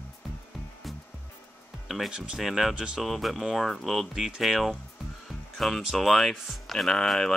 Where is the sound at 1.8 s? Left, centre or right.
Centre.